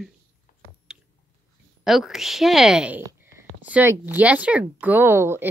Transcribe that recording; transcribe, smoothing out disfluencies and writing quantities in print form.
Okay. So I guess our goal